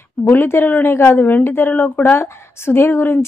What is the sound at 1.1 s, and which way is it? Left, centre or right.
Speech, left.